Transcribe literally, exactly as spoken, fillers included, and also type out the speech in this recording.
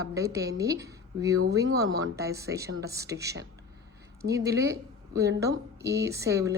Update any viewing or monetization restriction. ഇനി ഇതിൽ വീണ്ടും ഈ സേവിൽ.